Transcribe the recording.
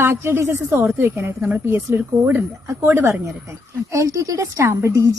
Bacterial diseases ഓർത്ത് വെക്കാനായിട്ട് നമ്മൾ PSൽ ഒരു കോഡ് ഉണ്ട്. ആ കോഡ് പറഞ്ഞു തരട്ടെ. LTTയുടെ സ്റ്റാമ്പ് DG.